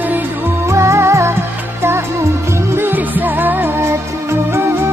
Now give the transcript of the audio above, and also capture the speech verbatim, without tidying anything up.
Berdua tak mungkin bersatu.